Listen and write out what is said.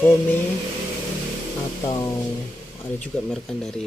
Home, atau ada juga merek dari